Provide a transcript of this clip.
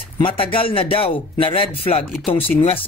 Matagal na daw na red flag itong si Nuezca.